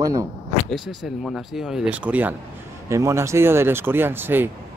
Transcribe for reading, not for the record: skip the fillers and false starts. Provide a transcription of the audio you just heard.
Bueno, ese es el monasterio del Escorial. El monasterio del Escorial se